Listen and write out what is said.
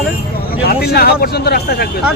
বাতিল না হওয়া পর্যন্ত রাস্তায় থাকবে।